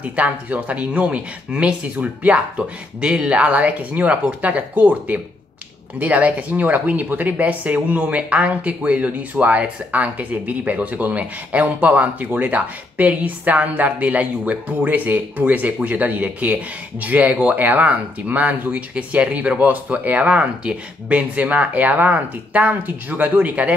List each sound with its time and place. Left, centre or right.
0.0 s speech: right